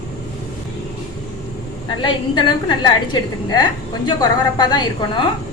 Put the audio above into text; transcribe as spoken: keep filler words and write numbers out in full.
நல்லா இந்த அளவுக்கு நல்லா அடித்து எடுத்துக்கங்க. கொஞ்சம் கொரகொரப்பாக தான் இருக்கணும்.